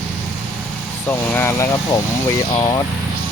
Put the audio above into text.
ส่งงานนะครับผม v ออส